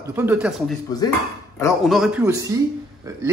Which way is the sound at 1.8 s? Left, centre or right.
Centre.